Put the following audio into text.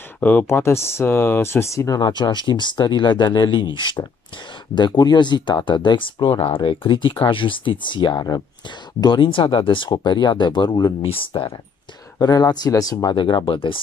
Poate să susțină în același timp stările de neliniște, de curiozitate, de explorare, critica justițiară, dorința de a descoperi adevărul în mistere. Relațiile sunt mai degrabă.